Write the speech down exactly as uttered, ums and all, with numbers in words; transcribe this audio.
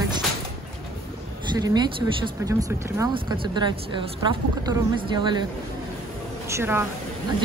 В Шереметьево сейчас пойдем свой терминал искать, забирать справку, которую мы сделали вчера.